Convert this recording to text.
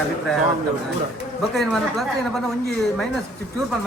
ಅಭಿಪ್ರಾಯ. ಬೊಕ್ಕ ಏನು ಪ್ಲಸ್ ಏನಪ್ಪ, ಒಂಜಿ ಮೈನಸ್ ಚೂರು.